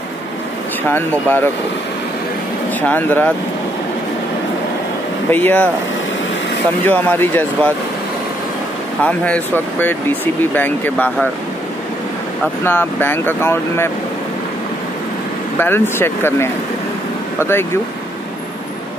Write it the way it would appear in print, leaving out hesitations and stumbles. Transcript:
चांद मुबारक हो, चांद रात। भैया समझो हमारी जज्बात, हम हैं इस वक्त पे DCB bank के बाहर, अपना बैंक अकाउंट में बैलेंस चेक करने आए थे। पता है क्यों?